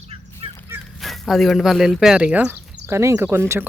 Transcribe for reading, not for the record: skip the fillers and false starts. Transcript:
అదిగోండి వాళ్ళు వెళ్ళిపోయారు ఇక. కానీ ఇంకా కొంచెం.